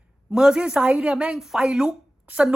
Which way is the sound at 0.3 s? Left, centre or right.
Centre.